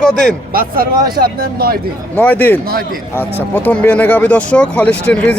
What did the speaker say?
কদিন? বাচ্চার বয়স আপনার 9 দিন। 9 দিন। 9 দিন। আচ্ছা, প্রথম বিয়ানে গাভী দর্শক, হলস্টেইন।